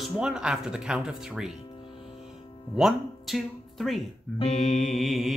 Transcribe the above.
1 after the count of 3. 1, 2, 3. Mi.